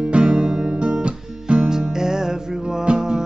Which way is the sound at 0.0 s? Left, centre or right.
Right.